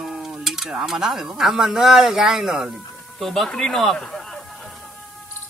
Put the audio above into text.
Litre આમાં ના આવે બાબા. આમાં ન આવે ગાય નો લીટર. તો બકરીનો આપો.